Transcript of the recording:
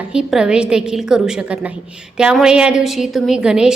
ही प्रवेश देखील करू शकत नाही. त्यामुळे या दिवशी तुम्ही गणेश.